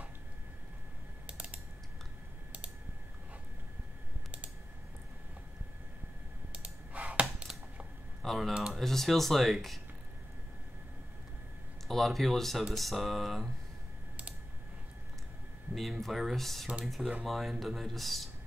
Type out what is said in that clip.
I don't know. It just feels like a lot of people just have this meme virus running through their mind, and they just